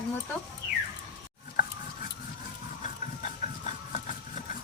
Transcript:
মতো।